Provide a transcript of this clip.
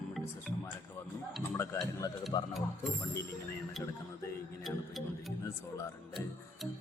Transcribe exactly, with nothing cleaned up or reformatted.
സിസ്റ്റർമാരൊക്കെ വന്നു, നമ്മുടെ കാര്യങ്ങളൊക്കെ പറഞ്ഞു കൊടുത്തു. വണ്ടിയിൽ ഇങ്ങനെയാണ് കിടക്കുന്നത്, ഇങ്ങനെയാണ് പോയിക്കൊണ്ടിരിക്കുന്നത്, സോളാറുണ്ട്.